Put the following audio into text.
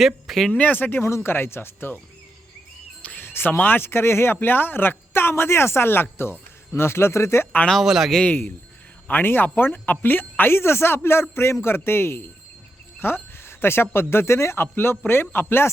ते फेडण्यासाठी म्हणून करायचं असतं. समाजकार्य हे आपल्या रक्तामध्ये असायला लागतं, नसलं तरी ते आणावं लागेल. आणि आपण आपली आई जसं आपल्यावर प्रेम करते, हां, तशा पद्धतीने आपलं प्रेम आपल्या.